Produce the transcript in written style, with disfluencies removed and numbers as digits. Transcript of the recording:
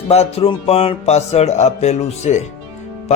Bathroom પણ પાછળ આપેલું છે.